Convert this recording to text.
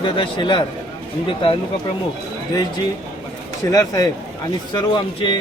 दादा शेलार, आमचे तालुका प्रमुख जयजी शेलार साहेब आणि सर्व आमचे.